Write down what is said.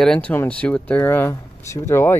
Get into them and see what they're like.